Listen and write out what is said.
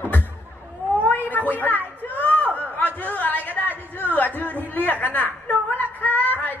โอ้ยมันมีหลายชื่อ เอาชื่ออะไรก็ได้ที่ชื่ออะชื่อที่เรียกกันน่ะ หนูล่ะคะ ใช่